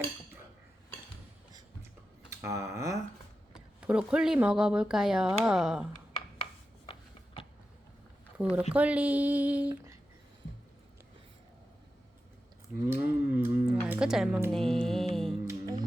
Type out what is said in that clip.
아. 브로콜리 먹어볼까요? 브로콜리. 아이고, 잘 먹네.